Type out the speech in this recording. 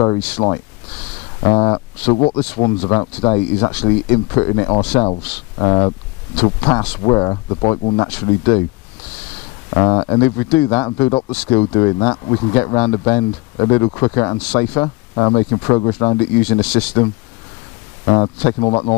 Very slight. So what this one's about today is actually inputting it ourselves to pass where the bike will naturally do. And if we do that and build up the skill doing that, we can get round the bend a little quicker and safer, making progress round it using a system, taking all that knowledge.